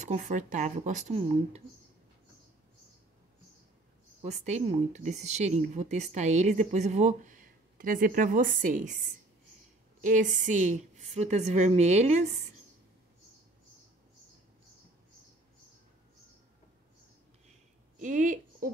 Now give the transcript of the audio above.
Confortável, gosto muito. Gostei muito desse cheirinho. Vou testar eles, depois eu vou trazer pra vocês. Esse Frutas Vermelhas. E o